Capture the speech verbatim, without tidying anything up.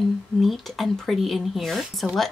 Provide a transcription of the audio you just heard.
Neat and pretty in here. So let